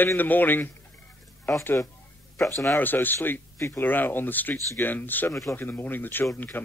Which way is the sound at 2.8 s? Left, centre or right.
Left.